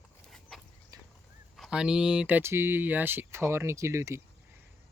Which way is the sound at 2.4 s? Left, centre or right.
Right.